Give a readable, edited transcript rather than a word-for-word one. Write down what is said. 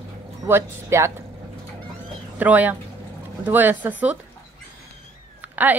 Вот спят. Трое. Двое сосут. А